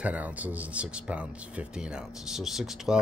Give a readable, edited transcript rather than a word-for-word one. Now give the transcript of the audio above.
10 ounces, and 6 pounds, 15 ounces. So 612.